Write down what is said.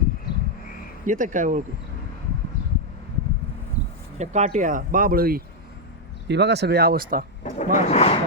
येतं काय ओळखू? या काट्या बाबळी, ही बघा सगळी अवस्था.